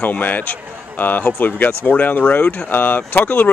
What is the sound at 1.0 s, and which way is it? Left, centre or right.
Speech, left.